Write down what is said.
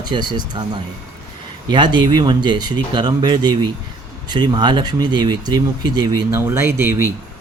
असे स्थान आहे. या देवी म्हणजे श्री करंबेळ देवी, श्री महालक्ष्मी देवी, त्रिमुखी देवी, नवलाई देवी.